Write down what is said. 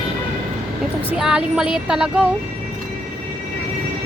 Itong si Aling Maliit talaga, oh.